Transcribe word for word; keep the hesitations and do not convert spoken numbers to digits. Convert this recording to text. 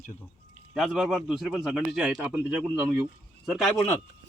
इच्छितो. त्याचबरोबर दुसरे पण संघटनेचे आहेत, आपण त्याच्याकडून जाणून घेऊ. सर, काय बोलणार?